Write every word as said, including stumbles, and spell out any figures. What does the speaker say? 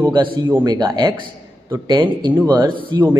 होगा सी omega x, तो tan inverse C omega.